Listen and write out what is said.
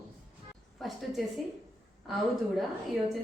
First వచ్చేసి ఆవు దూడ. ఇది వచ్చేసి.